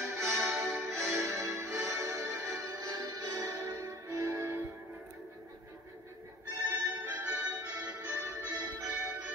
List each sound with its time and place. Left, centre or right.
0.0 s music: right
6.6 s music: right